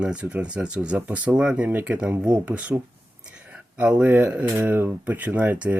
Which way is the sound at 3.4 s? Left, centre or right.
Centre.